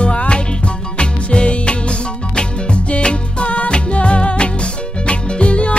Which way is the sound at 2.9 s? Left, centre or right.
Left.